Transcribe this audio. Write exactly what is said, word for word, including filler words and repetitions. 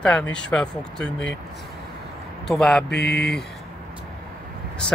Után is fel fog tűnni további.